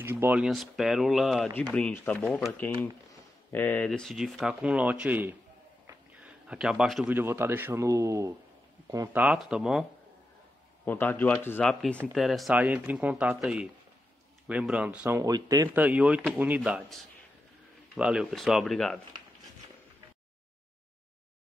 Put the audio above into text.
De bolinhas pérola de brinde, tá bom? Para quem decidir ficar com o lote aí. Aqui abaixo do vídeo eu vou estar deixando o contato, tá bom? Contato de WhatsApp, quem se interessar aí, entre em contato aí. Lembrando, são 88 unidades. Valeu, pessoal, obrigado.